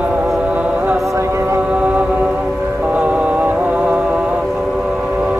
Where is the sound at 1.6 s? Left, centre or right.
Centre.